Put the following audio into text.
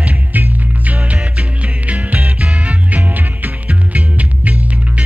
So let him live, let him live.